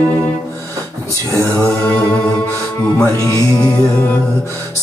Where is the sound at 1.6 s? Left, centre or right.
Centre.